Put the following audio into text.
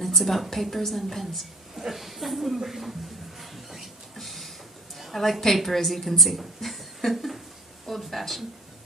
It's about papers and pens. I like paper, as you can see. Old-fashioned.